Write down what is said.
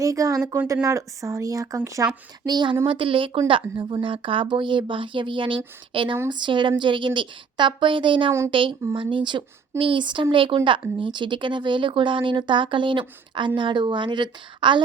వేరేగా అనుకుంటున్నాడు. సారీ ఆకాంక్ష, నీ అనుమతి లేకుండా నువ్వు నా కాబోయే భార్యవి అని అనౌన్స్ చేయడం జరిగింది. తప్పు ఏదైనా ఉంటే మన్నించు. నీ ఇష్టం లేకుండా నీ చిటికెన వేలు కూడా నేను తాకలేను అన్నాడు అనిరుద్. అలా.